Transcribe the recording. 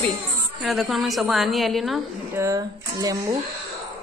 ଏଟା ଦେଖୁନ୍, ମୁଇଁ ସବୁ ଆନି ଆଇଲିନ। ଏଟା ଲେମ୍ବୁ।